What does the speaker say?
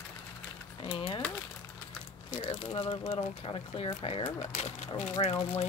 And here is another little kind of clear pair, but with a round lens.